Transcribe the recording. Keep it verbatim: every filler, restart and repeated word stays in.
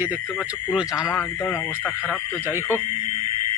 দেখতে পাচ্ছ পুরো জামা একদম অবস্থা খারাপ। তো যাই হোক।